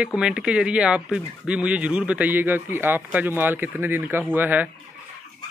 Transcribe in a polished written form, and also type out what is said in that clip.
Comment के ज़रिए आप भी मुझे ज़रूर बताइएगा कि आपका जो माल कितने दिन का हुआ है।